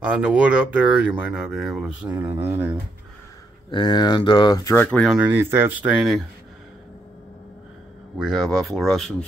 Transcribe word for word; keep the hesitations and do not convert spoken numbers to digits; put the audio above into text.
On the wood up there, you might not be able to see it on any. And uh, directly underneath that staining, we have efflorescence.